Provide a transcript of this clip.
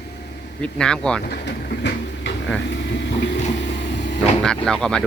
วิทน้ำก่อน น้องนัดเราก็มาดู